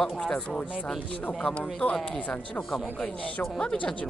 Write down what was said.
沖田総司さんちの家紋とアッキーさんちの家紋が一緒。まみちゃんちの。